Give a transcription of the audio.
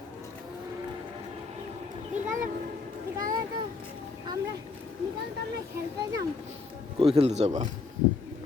বিকালে তো আমরা খেলতে যাব। কই খেলতে যাবা?